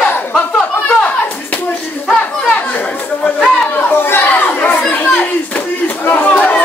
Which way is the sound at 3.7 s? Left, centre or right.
Left.